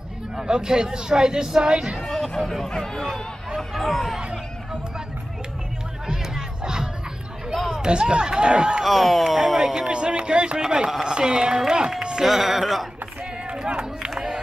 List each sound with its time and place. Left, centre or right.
0.5 s speech: right
2.0 s chatter: centre
2.6 s speech: centre
3.5 s speech: centre
6.0 s crowd: right
7.7 s speech: right
8.8 s speech: centre
9.8 s speech: right
12.3 s speech: centre
13.5 s run: right
14.1 s crowd: centre